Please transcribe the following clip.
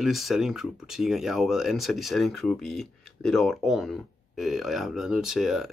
Alle Salling Group butikker. Jeg har jo været ansat i Salling Group i lidt over et år nu, og jeg har været nødt til at